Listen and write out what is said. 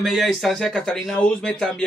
Media distancia de Catalina Usme también.